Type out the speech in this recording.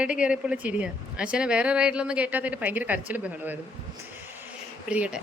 Ride കയറിയപ്പോൾ ചിരിയാ. ആശാനെ വേറെ റൈഡിലൊന്നും കയറ്റാത്തതിന് ഭയങ്കര കരച്ചിലും ബഹളമായിരുന്നു. പിടിക്കട്ടെ.